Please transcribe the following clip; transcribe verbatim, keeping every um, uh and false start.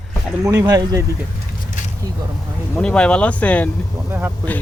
আর মণি ভাই এই যে এদিকে। কি গরম হয়। মণি ভাই ভালো আছেন? হাত।